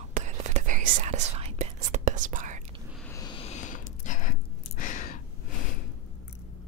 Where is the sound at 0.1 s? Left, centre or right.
Right.